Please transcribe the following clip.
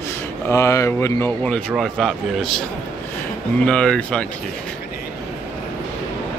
I would not want to drive that, viewers. No, thank you.